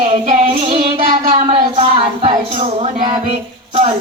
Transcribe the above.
ജരീകമൃതാൻ പശൂനഭി.